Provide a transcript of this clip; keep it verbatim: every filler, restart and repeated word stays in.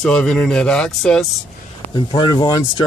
Still have internet access, and part of OnStar.